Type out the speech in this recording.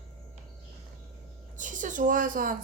치즈 좋아해서 한